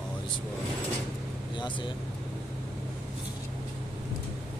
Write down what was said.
और इसको यहाँ से।